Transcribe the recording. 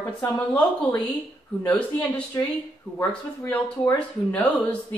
With someone locally who knows the industry, who works with realtors, who knows the